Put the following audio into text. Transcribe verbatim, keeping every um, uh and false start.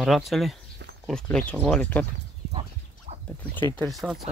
Rațele, cruștile aici goale toate. Pentru cei interesați.